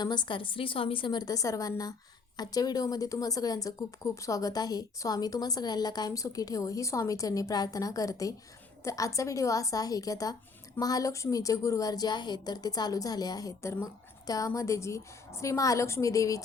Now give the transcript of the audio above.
नमस्कार, श्री स्वामी समर्थ सर्वांना. आजच्या व्हिडिओमध्ये तुम्हा सगळ्यांचं खूप खूप स्वागत आहे. स्वामी तुम्हा सगळ्यांना कायम सुखी ठेवो ही स्वामीचरणी प्रार्थना करते. तर आजचा व्हिडिओ असा आहे की आता महालक्ष्मीचे गुरुवार जे आहेत तर ते चालू झाले आहेत. तर मग त्यामध्ये जी श्री महालक्ष्मी देवीची.